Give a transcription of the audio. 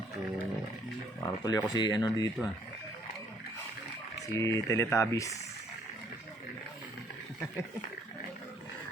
Po, para tuloy ako si ano dito ah. Si Teletubbies.